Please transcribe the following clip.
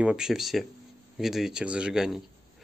Вообще все виды этих зажиганий.